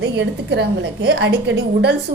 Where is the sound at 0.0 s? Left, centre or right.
Right.